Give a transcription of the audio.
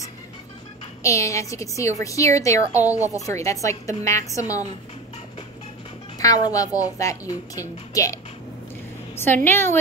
And as you can see over here, they are all level 3. That's like the maximum power level that you can get. So now